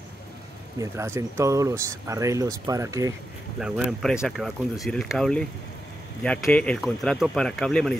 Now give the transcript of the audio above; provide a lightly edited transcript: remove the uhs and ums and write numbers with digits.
Mientras hacen todos los arreglos para que la nueva empresa que va a conducir el cable, ya que el contrato para cable Manizales.